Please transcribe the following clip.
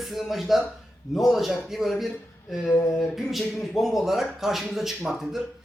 Sığınmacılar ne olacak diye böyle bir pimi çekilmiş bomba olarak karşımıza çıkmaktadır.